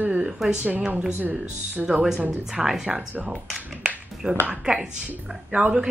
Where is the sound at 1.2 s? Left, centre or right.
Right.